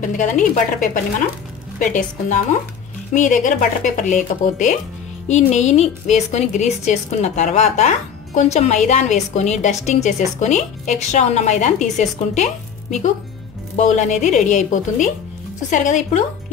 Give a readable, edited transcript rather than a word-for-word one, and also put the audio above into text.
ఉంటుంది కదండి, ఈ బటర్ పేపర్ని మనం పెట్టేసుకుందాము. మీ దగ్గర బటర్ పేపర్ లేకపోతే ఈ నెయ్యిని వేసుకొని గ్రీస్ చేసుకున్న తర్వాత కొంచెం మైదాన్ వేసుకొని డస్టింగ్ చేసేసుకొని ఎక్స్ట్రా ఉన్న మైదాన్ తీసేసుకుంటే మీకు బౌల్ అనేది రెడీ అయిపోతుంది. చూసారు కదా, ఇప్పుడు.